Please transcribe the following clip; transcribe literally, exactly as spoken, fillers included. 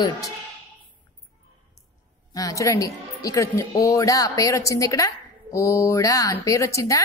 చూడండి ఇక్కడ వచ్చింది ఓడా పేరు వచ్చింది. ఇక్కడ ఓడా అని పేరు వచ్చిందా?